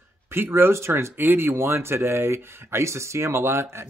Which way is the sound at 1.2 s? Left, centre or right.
Right.